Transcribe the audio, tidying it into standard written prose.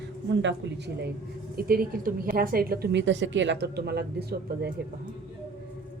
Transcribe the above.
मुंडाकुलीची line. इथे देखील तुम्ही ह्या साईडला तुम्ही तसं केला तर तुम्हाला अगदी सोपं जाईल. हे पहा.